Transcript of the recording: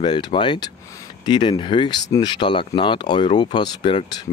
Weltweit, die den höchsten Stalagnat Europas birgt